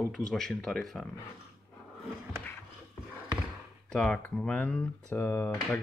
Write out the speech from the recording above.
O2 s vaším tarifem. Tak, moment.